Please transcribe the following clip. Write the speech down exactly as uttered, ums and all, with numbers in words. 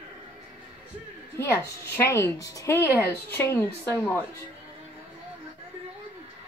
He has changed. He has changed so much.